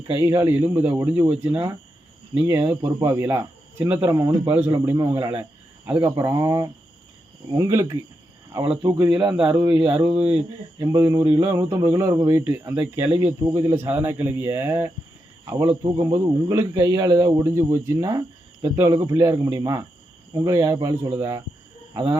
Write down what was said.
கை கால் எலும்பு இதை ஒடிஞ்சு போச்சுன்னா நீங்கள் பொறுப்பாவீங்களா? சின்னத்தர மகனுக்கு பதில் சொல்ல முடியுமா உங்களால்? அதுக்கப்புறம் உங்களுக்கு அவளை தூக்குதியில் அந்த 60 60 80 100 கிலோ 150 கிலோ இருக்கும் வெயிட்டு. அந்த கிளவியை தூக்கத்தில் சாதாரண கிளவியை அவளை தூக்கும்போது உங்களுக்கு கை கால் ஏதாவது ஒடிஞ்சு போச்சுன்னா பெற்றவளுக்கு பிள்ளையாக இருக்க முடியுமா? உங்களை யார் பதில் சொல்லுதா? அதனால்.